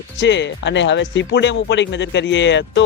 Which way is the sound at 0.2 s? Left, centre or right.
Left.